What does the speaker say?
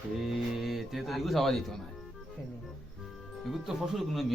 তে তো এগু চাওয়া যাইতো না। কেনে? এগু তো পশুর কোনো।